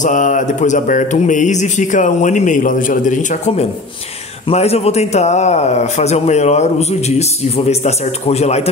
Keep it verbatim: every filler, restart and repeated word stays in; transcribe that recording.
Usar depois aberto um mês e fica um ano e meio lá na geladeira, a gente vai comendo. Mas eu vou tentar fazer o melhor uso disso e vou ver se dá certo congelar e